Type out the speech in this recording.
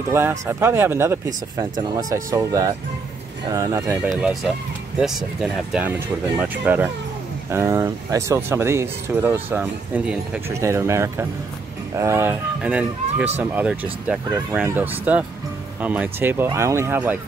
Glass. I probably have another piece of Fenton unless I sold that. Not that anybody loves that. This, if it didn't have damage, would have been much better. I sold some of these, two of those Indian pictures, Native America. And then here's some other just decorative rando stuff on my table. I only have like